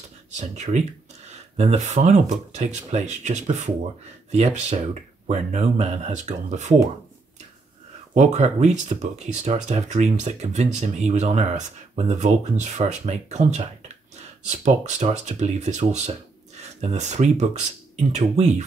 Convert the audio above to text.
Century. Then the final book takes place just before the episode Where No Man Has Gone Before. While Kirk reads the book, he starts to have dreams that convince him he was on Earth when the Vulcans first make contact. Spock starts to believe this also. Then the three books interweave.